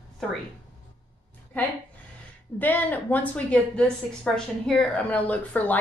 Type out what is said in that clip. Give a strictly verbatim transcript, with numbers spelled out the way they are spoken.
three. Okay? Then once we get this expression here, I'm gonna look for like.